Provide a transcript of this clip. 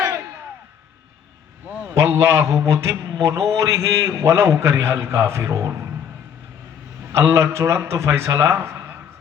ওয়াল্লাহু মুতিম্মু নূরিহি ওয়ালাউ কারিহাল কাফিরুন। আল্লাহর চূড়ান্ত ফয়সালা।